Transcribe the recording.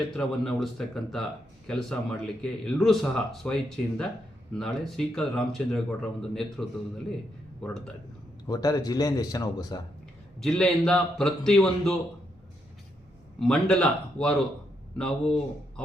ಕ್ಷೇತ್ರವನ್ನು ಉಳಿಸ್ತಕ್ಕಂಥ ಕೆಲಸ ಮಾಡಲಿಕ್ಕೆ ಎಲ್ಲರೂ ಸಹ ಸ್ವಇಚ್ಛೆಯಿಂದ ನಾಳೆ ಶ್ರೀಕಲ್ ರಾಮಚಂದ್ರೇಗೌಡರ ಒಂದು ನೇತೃತ್ವದಲ್ಲಿ ಹೊರಡ್ತಾ ಇದ್ದೀವಿ. ಒಟ್ಟಾರೆ ಜಿಲ್ಲೆಯಿಂದ ಎಷ್ಟು ಜನ ಹೋಗ್ಬೋದು ಸರ್? ಜಿಲ್ಲೆಯಿಂದ ಪ್ರತಿಯೊಂದು ಮಂಡಲವಾರು ನಾವು.